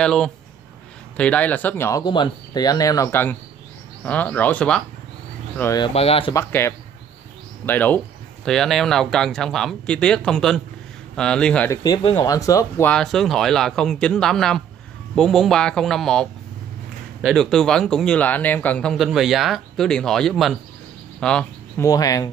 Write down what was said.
Luôn. Thì đây là shop nhỏ của mình, thì anh em nào cần đó, rổ spark rồi ba ga spark kẹp đầy đủ. Thì anh em nào cần sản phẩm chi tiết thông tin liên hệ trực tiếp với Ngọc Anh Shop qua số điện thoại là 0985 443 051 để được tư vấn, cũng như là anh em cần thông tin về giá cứ điện thoại giúp mình. Mua hàng.